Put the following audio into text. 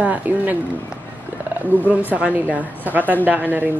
Yung nag-groom sa kanila, sa katandaan na rin.